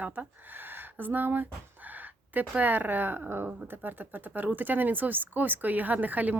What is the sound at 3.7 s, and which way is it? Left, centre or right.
Speech, right.